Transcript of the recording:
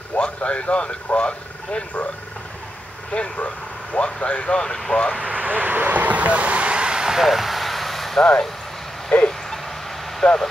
Walk sign is on to cross Kenbrook. Kenbrook. Walk sign is on to cross Kenbrook. 7, 10, 9, 8, 7.